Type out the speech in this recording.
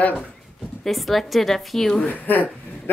They selected a few.